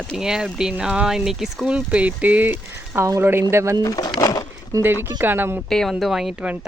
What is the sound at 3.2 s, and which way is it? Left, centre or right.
Speech, right.